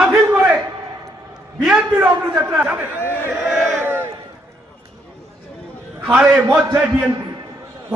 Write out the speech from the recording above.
মাহফিল করে বিএনপির অগ্রযাত্রা যাবে। হাড়ে মজ্জায় বিএনপি।